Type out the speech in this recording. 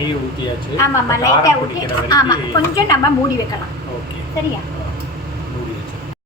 நெய் ஊற்றியாச்சு. ஆமாம்மா, லைட்டாக ஊற்றி, ஆமாம், கொஞ்சம் நம்ம மூடி வைக்கலாம். ஓகே. சரியா? மூடி வச்சு.